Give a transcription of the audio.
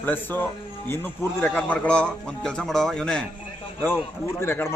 Plus ಇನ್ನೂ ಪೂರ್ತಿ record ಮಾಡ್ಕೊಳ್ಳೋ ಒಂದು ಕೆಲಸ ಮಾಡೋ ಇವನೇ ಪೂರ್ತಿ ರೆಕಾರ್ಡ್.